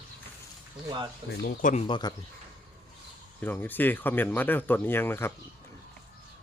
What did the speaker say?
ว่า ไม้มงคลบ่ครับ พี่น้อง FC คอมเมนต์มาเด้อต้นนี้ยังนะครับ